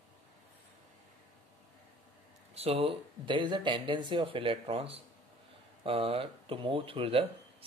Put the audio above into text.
So there is a tendency of electrons to move through the